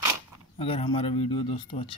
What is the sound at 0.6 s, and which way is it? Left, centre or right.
Speech, centre.